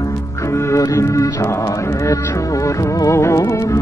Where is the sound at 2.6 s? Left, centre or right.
Left.